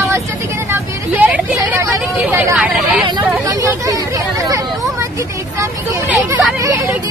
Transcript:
ಅಷ್ಟೊತ್ತಿಗೆ ನಾವು ಬೇರೆ 2 ತಿಂಗಳಿಗೆ. 2 ಮಂತ್ ಇದೆ ಎಕ್ಸಾಮಿಗೆ.